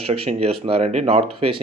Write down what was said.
Construction చేస్తున్నారండి. North facing.